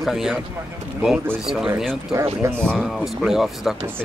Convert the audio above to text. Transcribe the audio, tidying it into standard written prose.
Caminhar bom posicionamento rumo aos playoffs da competição.